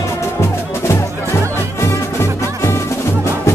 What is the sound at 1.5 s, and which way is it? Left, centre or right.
Music, left.